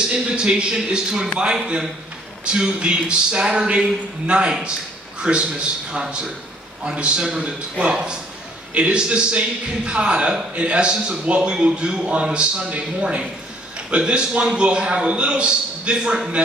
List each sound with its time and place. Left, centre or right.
0.1 s a man's voice: centre